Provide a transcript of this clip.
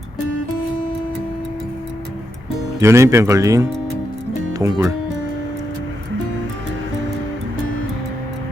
연예인병 걸린 동굴.